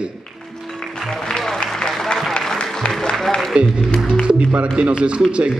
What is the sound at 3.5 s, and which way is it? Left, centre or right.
Speech, right.